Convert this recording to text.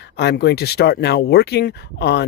I'm going to start now working on